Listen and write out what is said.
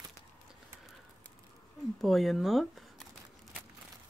Boyanov.